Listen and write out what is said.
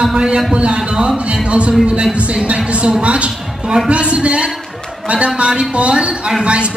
Maria Polano, and also we would like to say thank you so much to our President, Madam Maripol, our Vice